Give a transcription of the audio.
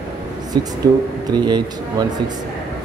623816.